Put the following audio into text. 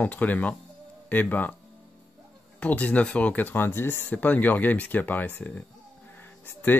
Entre les mains. Et ben, pour 19,90 €, c'est pas Hunger Games qui apparaissait. C'était